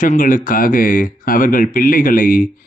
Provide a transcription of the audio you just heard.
குற்றங்களுக்காக அவர்கள் பிள்ளைகளை